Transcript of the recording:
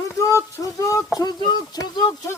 সুযোগ সুযোগ সুযোগ সুযোগ।